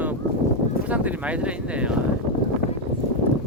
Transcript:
불상들이 많이 들어있네요.